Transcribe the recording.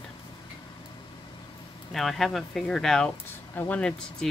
Now I haven't figured out, I wanted to do